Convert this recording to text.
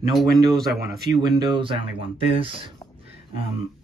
No windows, I want a few windows, I only want this.